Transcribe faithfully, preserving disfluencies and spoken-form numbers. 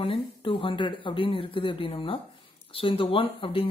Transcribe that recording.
One in two hundred அப்படின்னு இருக்குது அப்படின்னம்னா, ஸோ இந்த ஒன் அப்படிங்கிற.